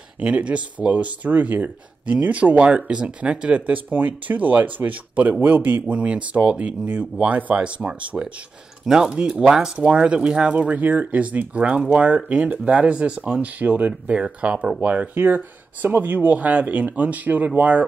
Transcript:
And it just flows through here. The neutral wire isn't connected at this point to the light switch, but it will be when we install the new Wi-Fi smart switch. Now, the last wire that we have over here is the ground wire, and that is this unshielded bare copper wire here. Some of you will have an unshielded wire.